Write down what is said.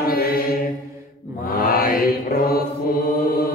Mai profumo.